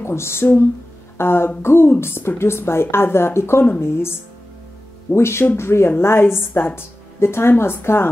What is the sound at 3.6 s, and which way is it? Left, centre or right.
Speech, left.